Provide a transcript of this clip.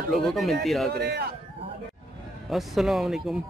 लोगों को मिलती रहा करें। अस्सलाम वालेकुम।